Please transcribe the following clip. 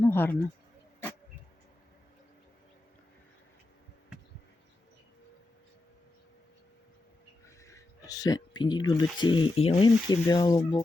Ну, гарно. Ще підійду до цієї ялинки біалобок.